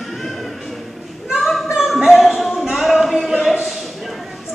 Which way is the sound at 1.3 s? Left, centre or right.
Centre.